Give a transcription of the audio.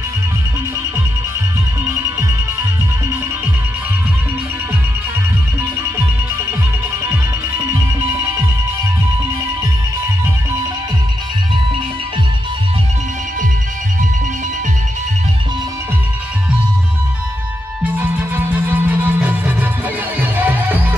(no speech)